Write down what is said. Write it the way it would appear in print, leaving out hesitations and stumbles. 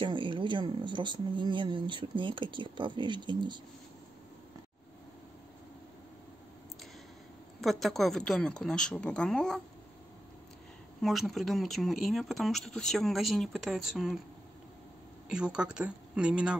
И людям, взрослым, они не нанесут никаких повреждений. Вот такой вот домик у нашего богомола. Можно придумать ему имя, потому что тут все в магазине пытаются ему его как-то наименовать.